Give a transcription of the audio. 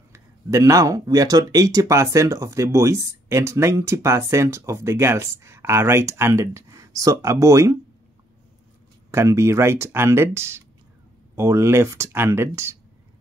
Then now we are told 80% of the boys and 90% of the girls are right-handed. So a boy can be right-handed or left-handed.